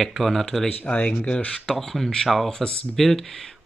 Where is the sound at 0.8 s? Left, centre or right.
Left.